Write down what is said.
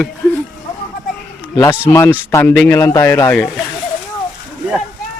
Last man standing na lang tayo lagi.